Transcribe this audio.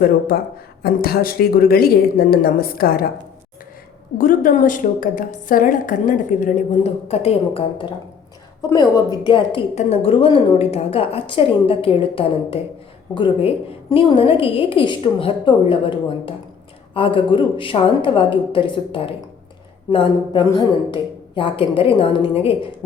ಸ್ವರೂಪ. ಅಂತಹ ಶ್ರೀ ಗುರುಗಳಿಗೆ ನನ್ನ ನಮಸ್ಕಾರ. ಗುರುಬ್ರಹ್ಮ ಶ್ಲೋಕದ ಸರಳ ಕನ್ನಡ ವಿವರಣೆ ಒಂದು ಕಥೆಯ ಮುಖಾಂತರ. ಒಮ್ಮೆ ಒಬ್ಬ ವಿದ್ಯಾರ್ಥಿ ತನ್ನ ಗುರುವನ್ನು ನೋಡಿದಾಗ ಅಚ್ಚರಿಯಿಂದ ಕೇಳುತ್ತಾನಂತೆ, ಗುರುವೇ, ನೀವು ನನಗೆ ಏಕೆ ಇಷ್ಟು ಮಹತ್ವವುಳ್ಳವರು ಅಂತ. ಆಗ ಗುರು ಶಾಂತವಾಗಿ ಉತ್ತರಿಸುತ್ತಾರೆ, ನಾನು ಬ್ರಹ್ಮನಂತೆ, ಯಾಕೆಂದರೆ ನಾನು ನಿನಗೆ.